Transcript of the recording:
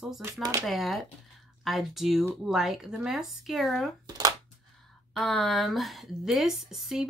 It's not bad. I do like the mascara. This